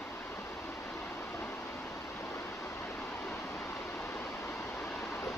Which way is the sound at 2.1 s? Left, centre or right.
Left.